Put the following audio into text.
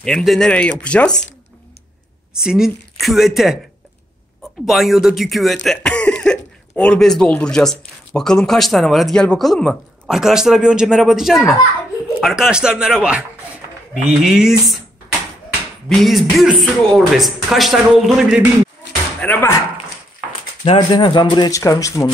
Hem de nereye yapacağız? Senin küvete. Banyodaki küvete. Orbez dolduracağız. Bakalım kaç tane var. Hadi gel bakalım mı? Arkadaşlara bir önce merhaba diyecek mi? Arkadaşlar merhaba. Biz bir sürü orbez. Kaç tane olduğunu bile bilmiyorum. Merhaba. Nerede? Ha, ben buraya çıkarmıştım onu.